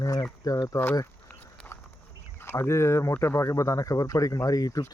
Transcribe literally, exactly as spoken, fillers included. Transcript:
અત્યારે તો હવે આજે મોટે ભાગે બધાને ખબર પડી કે મારી યુટ્યુબ.